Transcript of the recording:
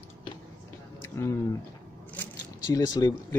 Chili is a